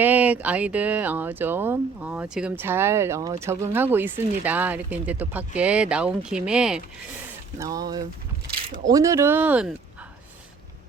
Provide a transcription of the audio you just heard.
아이들 좀 지금 잘 적응하고 있습니다. 이렇게 이제 또 밖에 나온 김에 오늘은.